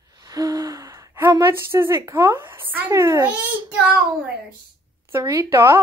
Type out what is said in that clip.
How much does it cost for this? $3. $3?